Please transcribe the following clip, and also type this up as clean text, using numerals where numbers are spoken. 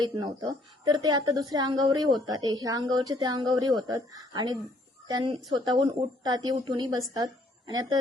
येत नव्हतं, तर ते आता दुसऱ्या अंगावरही होतात, ह्या अंगावरचे त्या अंगावरही होतात आणि त्यांनी स्वतःहून उठतात, उठूनही बसतात. आणि आता.